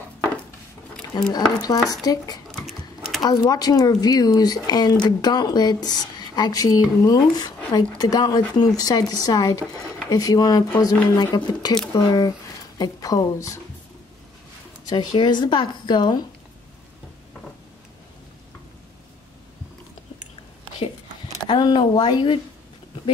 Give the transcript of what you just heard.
And the other plastic. I was watching reviews and the gauntlets actually move. Like the gauntlets move side to side if you want to pose them in like a particular like pose. So here's the Bakugo. Here. I don't know why you would be